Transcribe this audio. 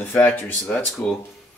The factory, so that's cool.